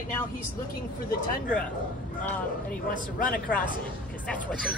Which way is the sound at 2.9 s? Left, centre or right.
Left.